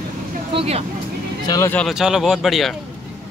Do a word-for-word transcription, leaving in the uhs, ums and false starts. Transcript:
हो गया। चलो चलो चलो, बहुत बढ़िया।